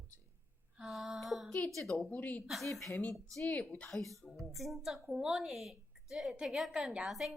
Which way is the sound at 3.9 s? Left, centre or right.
Centre.